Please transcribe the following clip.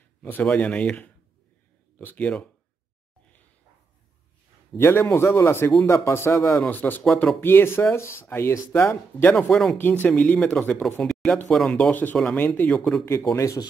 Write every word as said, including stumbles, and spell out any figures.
No se vayan a ir. Los quiero. Ya le hemos dado la segunda pasada a nuestras cuatro piezas. Ahí está. Ya no fueron quince milímetros de profundidad, fueron doce solamente. Yo creo que con eso es